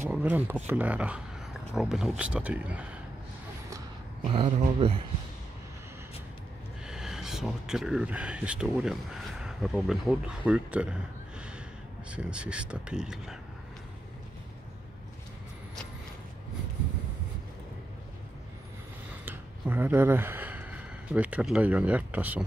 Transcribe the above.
Har vi den populära Robin Hood-statyn. Och här har vi saker ur historien. Robin Hood skjuter sin sista pil. Och här är det Rickard Lejonhjärta som